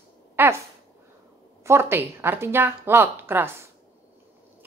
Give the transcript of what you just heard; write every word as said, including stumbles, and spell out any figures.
F. Forte artinya loud, keras.